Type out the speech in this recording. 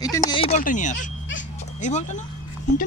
এটা নিয়ে, এই বলটা নিয়ে আস, এই বলটা না।